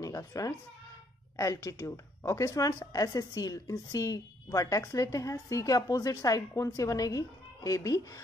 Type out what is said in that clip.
बनेगा students? Altitude. Okay students, ऐसे सी vertex लेते हैं, सी के अपोजिट साइड कौन सी बनेगी? AB।